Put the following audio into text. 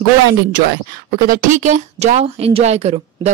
Go and enjoy. वो कहता है ठीक है जाओ एंजॉय करो। The